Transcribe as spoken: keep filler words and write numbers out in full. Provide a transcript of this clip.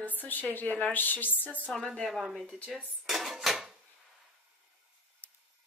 Şehriyeler şişsin, sonra devam edeceğiz.